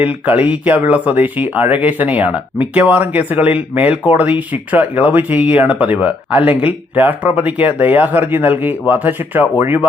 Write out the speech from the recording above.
കളിയിക്കാവിള സ്വദേശി അഴകേശനെയാണ്. മിക്കവാറും കേസുകളിൽ മേൽക്കോടതി ശിക്ഷ ഇളവ് ചെയ്യുകയാണ് പതിവ്. അല്ലെങ്കിൽ രാഷ്ട്രപതിക്ക് ദയാഹർജി നൽകി വധശിക്ഷ.